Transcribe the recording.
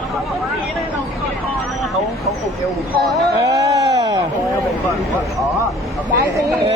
เขาโอบเอวผมก่อน เออ โอบเอวผมก่อนผมว่าอ๋อโอเค ได้สิ